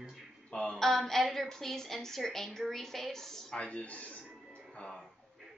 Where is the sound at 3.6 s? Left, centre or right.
Left.